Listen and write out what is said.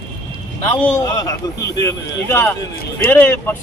ನಾವು ಈಗ ಬೇರೆ ಪಕ್ಷ.